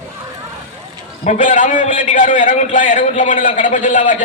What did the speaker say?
బొగ్గుల రామబాబు రెడ్డి గారు, ఎర్రగుంట్ల మండలం, కడప జిల్లా వారి.